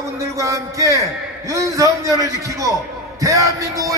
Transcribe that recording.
여러분들과 함께 윤석열을 지키고 대한민국을.